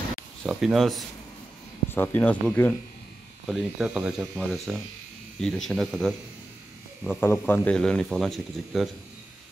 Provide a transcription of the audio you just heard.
Safinaz bugün klinikte kalacak maalesef. İyileşene kadar. Bakalım kan değerlerini falan çekecekler.